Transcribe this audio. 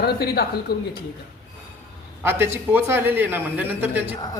तरी दाखल करून घेतली का? त्याची पोच आलेली आहे ना, म्हणल्यानंतर त्यांची.